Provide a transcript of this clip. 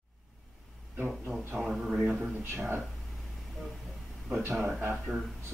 Don't tell everybody out there in the chat. Okay. But after.